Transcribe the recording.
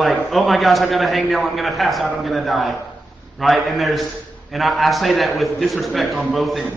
Like, oh my gosh, I've got a hangnail, I'm going to pass out, I'm going to die. Right? And I say that with disrespect on both ends.